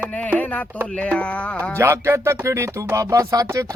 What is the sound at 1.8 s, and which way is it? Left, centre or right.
Music, right.